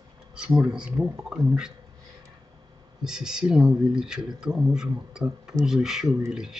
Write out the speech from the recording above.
Смотрим сбоку, конечно. Если сильно увеличили, то можем вот так пузо еще увеличить.